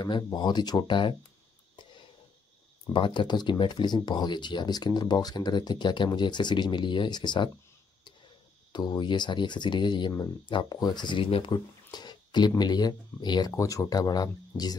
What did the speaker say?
है, बहुत ही छोटा है। बात करता हूँ इसकी मैट फिनिशिंग बहुत ही अच्छी है। अब इसके अंदर बॉक्स के अंदर देखते हैं क्या क्या मुझे एक्सेसरीज मिली है इसके साथ। तो ये सारी एक्सेसरीज है। ये आपको एक्सेसरीज में आपको क्लिप मिली है, हेयर को छोटा बड़ा जिस।